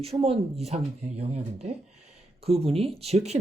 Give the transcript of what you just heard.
Human 이상의 영역인데 그분이 지극히.